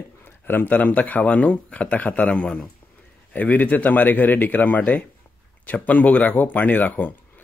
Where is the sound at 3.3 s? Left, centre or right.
Left.